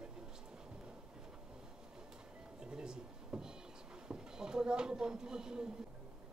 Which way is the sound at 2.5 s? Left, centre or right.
Centre.